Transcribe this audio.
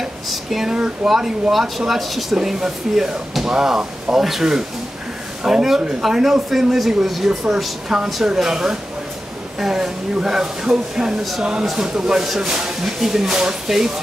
Skynyrd, Waddy Wachtel, that's just to name a few. Wow, all true. I know Thin Lizzy was your first concert ever, and you have co-penned the songs with the likes of even more Faith.